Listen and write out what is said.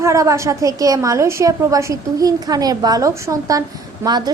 ভাড়া বাসা থেকে মালয়েশিয়া প্রবাসী তুহিন খানের বালক সন্তান।